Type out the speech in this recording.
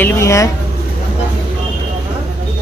भी हैं।